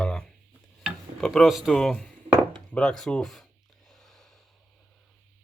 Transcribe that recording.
Po prostu brak słów.